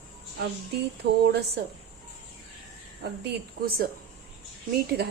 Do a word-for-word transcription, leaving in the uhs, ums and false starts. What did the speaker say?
अगदी थोडंसं, अगदी इतकुसं मीठ घाल.